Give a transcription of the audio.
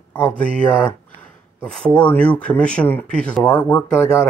Of the four new commission pieces of artwork that I got.